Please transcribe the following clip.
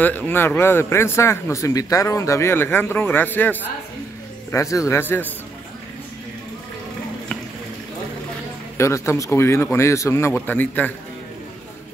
Una rueda de prensa, nos invitaron, David Alejandro, gracias. Gracias, gracias. Y ahora estamos conviviendo con ellos en una botanita.